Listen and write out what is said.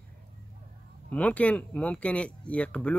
ممكن يقبلوا.